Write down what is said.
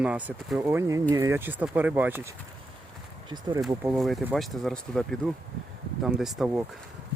Нас. Я такий: о, ні, ні, я чисто порибачить. Чисто рибу половити. Бачите, зараз туди піду, там десь ставок.